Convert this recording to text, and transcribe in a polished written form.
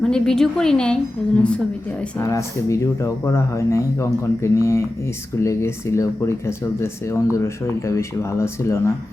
মানে ভিডিও করি নাই, এই জন্য ছবি দেওয়া হয়েছে। আর আজকে ভিডিওটাও করা হয় নাই, কঙ্কনকে নিয়ে স্কুলে গেছিল, পরীক্ষা চলতেছে, অঞ্জুরের শরীরটা বেশি ভালো ছিল না।